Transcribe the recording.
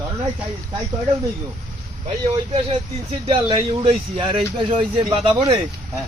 তাই কয়টা উঠেছো? ভাই ওই পাশে 3 সিট ডাল এই উড়াইছি, আর এই পাশে ওই যে বাদাবনে। হ্যাঁ।